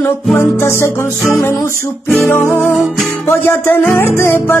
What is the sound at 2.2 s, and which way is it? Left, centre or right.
Music, left.